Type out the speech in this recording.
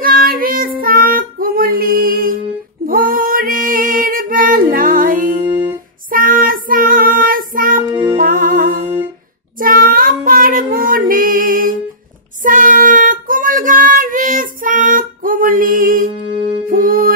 গা রে সা কোমলি ভোরের বেলায় সা সা সা পা চাপার বনে সা কোমল গা রে সা কোমলি। ফুল।